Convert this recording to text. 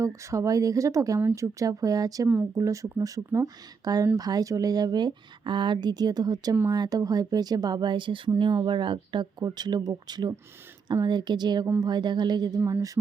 সবাই দেখেছো তো কেমন চুপচাপ হয়ে আছে, মুখগুলো শুকনো শুকনো, কারণ ভাই চলে যাবে। আর দ্বিতীয়ত হচ্ছে মা এত ভয় পেয়েছে, বাবা এসে শুনেও আবার রাগ টাগ করছিলো, বকছিলো আমাদেরকে যে এরকম ভয় দেখালে যদি মানুষ।